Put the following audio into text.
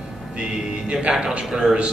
The Impact Entrepreneurs